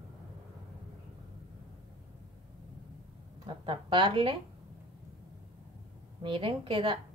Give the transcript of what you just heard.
A taparle. Miren, queda